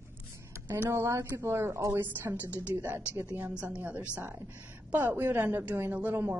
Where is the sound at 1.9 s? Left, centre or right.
Right.